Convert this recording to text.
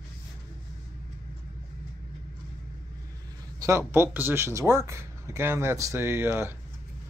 So both positions work. Again, that's the